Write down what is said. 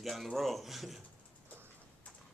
Got on the roll.